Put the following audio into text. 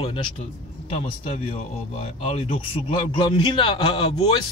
Je nešto tamo stavio, ovaj, ali dok su glavnina